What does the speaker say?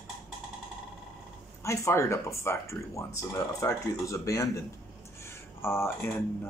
I fired up a factory once, and a factory that was abandoned in